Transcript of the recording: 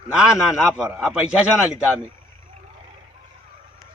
ના ના ના ફર, આ પૈસા શાના લીધા અમે?